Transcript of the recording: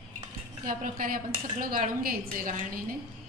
या प्रकारे आपण सगळं गाळून घ्यायचं आहे गाळणीने.